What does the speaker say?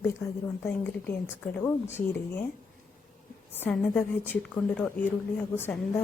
ಬೇಕಾಗಿರುವಂಥ ಇಂಗ್ರೀಡಿಯೆಂಟ್ಸ್ಗಳು: ಜೀರಿಗೆ, ಸಣ್ಣದಾಗಿ ಹೆಚ್ಚಿಟ್ಕೊಂಡಿರೋ ಈರುಳ್ಳಿ ಹಾಗೂ ಸಣ್ಣದಾಗಿ.